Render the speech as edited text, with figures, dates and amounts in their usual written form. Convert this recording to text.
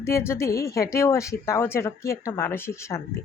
দিয়ে যদি হেঁটেও আসি তাও যেন কি একটা মানসিক শান্তি।